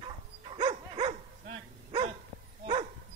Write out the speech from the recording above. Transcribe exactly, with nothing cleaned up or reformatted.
cinq, quatre, trois.